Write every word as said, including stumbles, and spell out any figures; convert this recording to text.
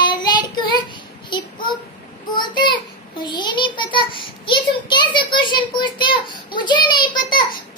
Red क्यों है? Hippo बोलते हैं, मुझे नहीं पता। ये तुम कैसे क्वेश्चन पूछते हो, मुझे नहीं पता।